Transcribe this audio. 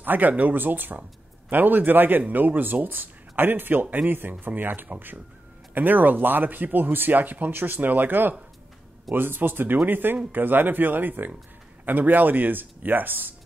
I got no results from. Not only did I get no results, I didn't feel anything from the acupuncture. And there are a lot of people who see acupuncturists and they're like, oh, was it supposed to do anything? Because I didn't feel anything. And the reality is, yes.